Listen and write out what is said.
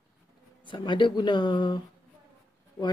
Sama ada guna.